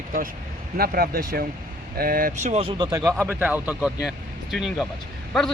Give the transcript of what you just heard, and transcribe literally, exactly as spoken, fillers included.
Ktoś naprawdę się e, przyłożył do tego, aby to auto godnie stuningować. Bardzo